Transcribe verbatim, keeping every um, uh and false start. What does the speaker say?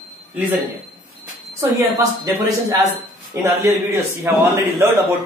Listen here. So here first definitions, as in earlier videos you have already learned about.